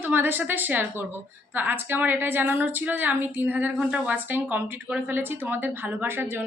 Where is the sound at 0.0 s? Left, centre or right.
Right.